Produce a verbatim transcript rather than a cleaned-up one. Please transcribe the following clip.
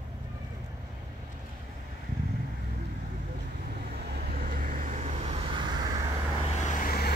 (no speech)